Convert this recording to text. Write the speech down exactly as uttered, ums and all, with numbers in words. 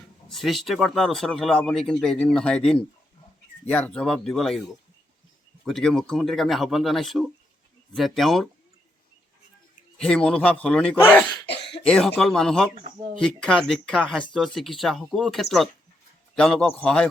সৃষ্টিকৰ্তাৰ ওচৰত হ'লেও আপুনি কিন্তু এদিন নহয় এদিন ইয়াৰ জবাব দিব লাগিব। গতিকে মুখ্যমন্ত্ৰীক আমি আহ্বান জনাইছোঁ যে তেওঁৰ সেই মনোভাৱ সলনি কৰক। এইসকল মানুহক শিক্ষা দীক্ষা, স্বাস্থ্য, চিকিৎসা সকলো ক্ষেত্ৰত তেওঁলোকক সহায়।